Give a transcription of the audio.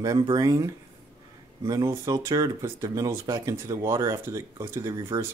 Membrane mineral filter to put the minerals back into the water after they go through the reverse